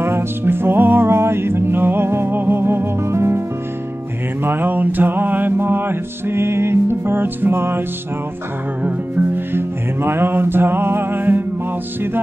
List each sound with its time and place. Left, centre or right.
0.0 s music: right
8.8 s music: right